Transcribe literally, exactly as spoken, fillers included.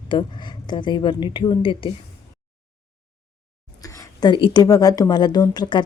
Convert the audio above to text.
तर आता ही बरणी ठेवून देते. तर इथे बघा, तुम्हाला दोन प्रकार.